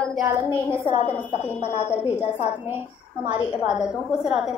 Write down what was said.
आलम ने इन्हें सिरात मुस्तकीम बनाकर भेजा, साथ में हमारी इबादतों को सिरात।